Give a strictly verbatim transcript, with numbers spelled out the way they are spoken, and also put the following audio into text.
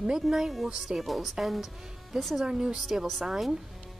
Midnight Wolf Stables, and this is our new stable sign.